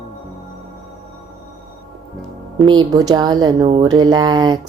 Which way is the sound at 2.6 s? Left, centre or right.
Centre.